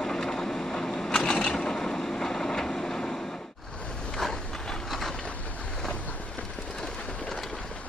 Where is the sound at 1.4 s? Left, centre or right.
Centre.